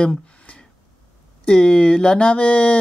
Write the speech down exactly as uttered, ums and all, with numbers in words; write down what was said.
eh, la nave.